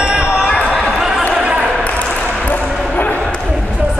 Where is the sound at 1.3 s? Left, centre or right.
Right.